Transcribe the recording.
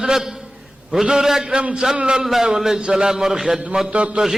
হযরত হুজুর আকরাম সাল্লাল্লাহু আলাইহি সাল্লামর খেদমতো।